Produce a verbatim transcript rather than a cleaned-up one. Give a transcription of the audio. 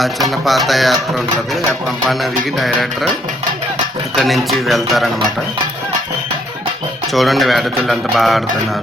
చిన్న పాదయాత్ర ఉంటుంది. ఆ పంపా నదికి డైరెక్టర్ ఇక్కడ నుంచి వెళ్తారనమాట. చూడండి, వేటతులు ఎంత బాగా ఆడుతున్నారు.